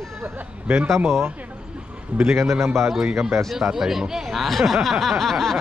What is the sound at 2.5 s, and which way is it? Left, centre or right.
Speech, right.